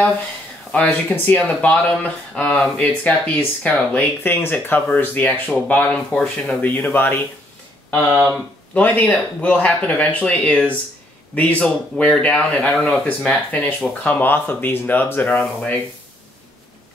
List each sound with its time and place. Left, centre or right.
0.8 s speech: left
6.6 s speech: left
8.3 s speech: centre
15.2 s speech: centre